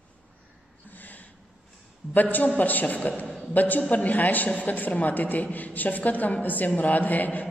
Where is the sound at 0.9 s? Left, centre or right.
Left.